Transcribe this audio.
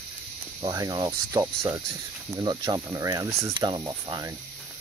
Oh, hang on, I'll stop so we're not jumping around. This is done on my phone.